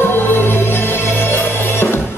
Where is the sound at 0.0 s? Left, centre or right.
Left.